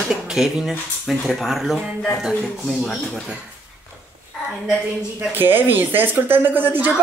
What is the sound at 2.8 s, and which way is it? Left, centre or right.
Speech, centre.